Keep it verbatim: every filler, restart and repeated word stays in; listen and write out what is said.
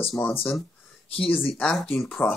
Monson. He is the acting